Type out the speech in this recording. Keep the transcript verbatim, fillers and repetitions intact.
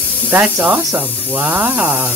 That's awesome. Wow.